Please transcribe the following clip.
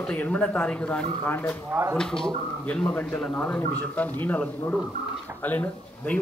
8ನೇ ತಾರೀಕು ದಾನಿ ಕಾಂಡೆ ಬೊಲ್ಪುಗು 8 ಗಂಟೆಲ 4 ನಿಮಿಷತ್ತ ಮೀನ ಲಗ್ನೋಡು ಅಲ್ಲೇನು ದೈವ.